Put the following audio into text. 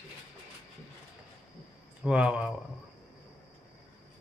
वा वा वा.